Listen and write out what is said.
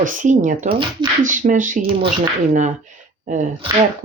Осіння, то більш-менш її можна і на терку.